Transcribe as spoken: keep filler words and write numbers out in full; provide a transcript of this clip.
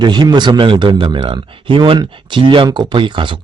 힘의 설명을 드린다면 힘은 질량 곱하기 가속.